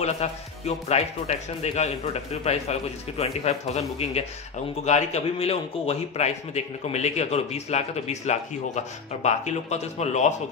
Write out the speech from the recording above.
बोला था कि वो प्राइस प्रोटेक्शन देगा इंट्रोडक्टरी प्राइस वाले को, जिसकी 25,000 बुकिंग है, उनको गाड़ी कभी मिले उनको वही प्राइस में देखने को मिलेगी। अगर वो 20 लाख है तो 20 लाख ही होगा, और बाकी लोग का तो इसमें लॉस हो।